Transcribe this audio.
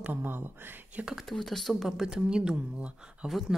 Помалу. Я как-то вот особо об этом не думала. А вот.